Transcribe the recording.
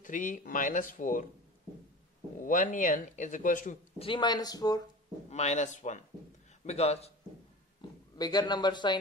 3 minus 4, 1n is equals to 3 minus 4 minus 1, because bigger number sign.